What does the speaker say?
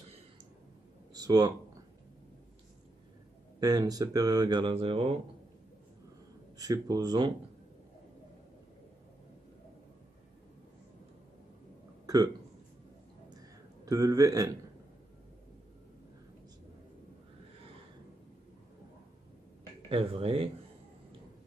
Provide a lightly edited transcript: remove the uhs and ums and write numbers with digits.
Soit n supérieur ou égal à 0, supposons que Wn est vrai.